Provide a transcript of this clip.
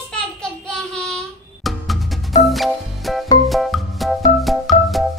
Start करते हैं।